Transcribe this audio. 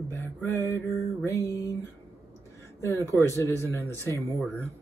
Backrider, Rain. Then, of course, it isn't in the same order.